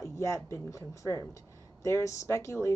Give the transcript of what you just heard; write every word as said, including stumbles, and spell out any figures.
Yet been confirmed. There is speculation.